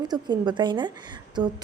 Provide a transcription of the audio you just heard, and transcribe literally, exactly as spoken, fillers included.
তো কিনবো, তাই না? তো।